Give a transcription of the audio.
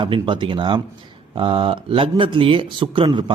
அப்படின்னு பார்த்தீங்கன்னா, லக்னத்திலேயே சுக்கிரன் இருப்பாங்க.